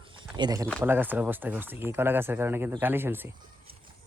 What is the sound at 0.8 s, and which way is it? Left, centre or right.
Speech, centre.